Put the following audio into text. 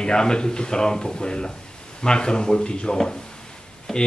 In gamba e tutto, però è un po' quella. Mancano molti giovani.